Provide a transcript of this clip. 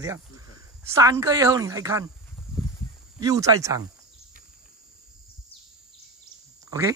这样，3个月后你来看，又在长。OK。